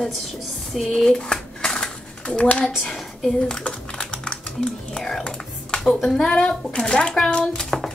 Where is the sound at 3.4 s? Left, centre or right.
Centre.